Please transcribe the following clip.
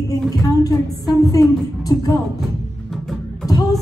Encountered something to gulp. Tall.